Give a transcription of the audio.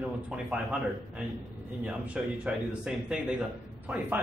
Minimum 2,500, and I'm sure you try to do the same thing. They go 25.